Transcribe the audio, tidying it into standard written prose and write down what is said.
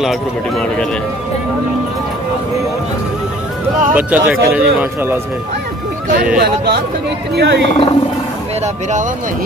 लाख रुपए डिमांड कर रहे हैं। बच्चा चेक करें जी माशाल्लाह से। मेरा बिरावा।